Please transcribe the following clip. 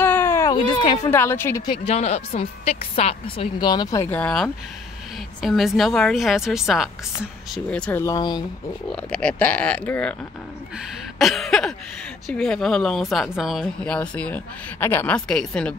We just came from Dollar Tree to pick Jonah up some thick socks so he can go on the playground. And Miss Nova already has her socks. She wears her long, ooh, I got that thigh, girl. She be having her long socks on. Y'all see her. I got my skates in the